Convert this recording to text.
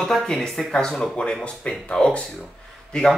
Nota que en este caso no ponemos pentaóxido. Digamos